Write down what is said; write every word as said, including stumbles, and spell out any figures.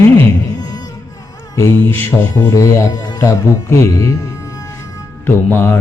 এই শহরে একটা বুকে তোমার।